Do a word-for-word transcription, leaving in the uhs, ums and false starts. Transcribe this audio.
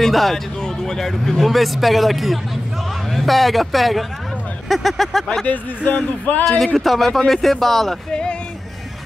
Trindade. Do, do olhar do piloto. Vamos ver se pega daqui. Pega, pega. Vai deslizando, vai. Tilico tá mais pra meter bala. Vem.